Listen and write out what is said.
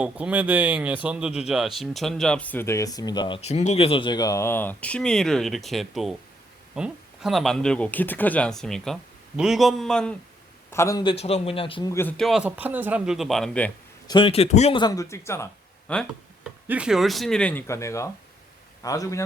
구매대행의 선두주자 심천잡스 되겠습니다. 중국에서 제가 취미를 이렇게 또 응? 하나 만들고 기특하지 않습니까? 물건만 다른 데처럼 그냥 중국에서 떼와서 파는 사람들도 많은데 저는 이렇게 동영상도 찍잖아. 에? 이렇게 열심히 라니까 내가 아주 그냥.